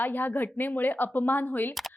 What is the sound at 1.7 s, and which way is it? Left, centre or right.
Speech, centre.